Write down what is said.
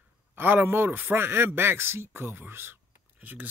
Automotive front and back seat covers. As you can